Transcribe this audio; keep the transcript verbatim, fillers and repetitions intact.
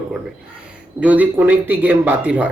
করবে। যদি কোনো একটি গেম বাতিল হয়।